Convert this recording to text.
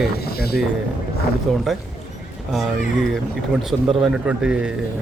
అది వండుతూ ఉంటాయి. ఇది ఇటువంటి సుందరమైనటువంటి.